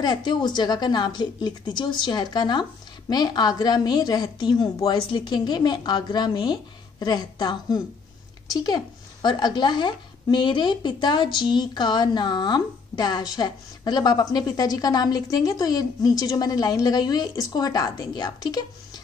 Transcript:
रहते हो उस जगह का नाम लिख दीजिए, उस शहर का नाम। मैं आगरा में रहती हूँ, बॉयज लिखेंगे मैं आगरा में रहता हूँ, ठीक है। और अगला है मेरे पिताजी का नाम डैश है, मतलब आप अपने पिताजी का नाम लिख देंगे तो ये नीचे जो मैंने लाइन लगाई हुई है इसको हटा देंगे आप, ठीक है।